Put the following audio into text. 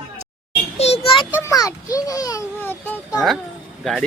હા, ગાડી.